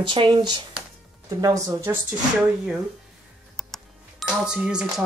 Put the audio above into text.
Change the nozzle just to show you how to use it.